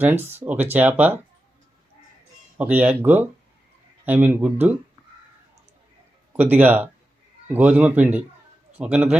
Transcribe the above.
Friends, ఒక చేప, ఒక egg, I mean గుడ్డు, కొద్దిగా గోధుమ పిండి. ఓకేనా ఫ్రెండ్స్?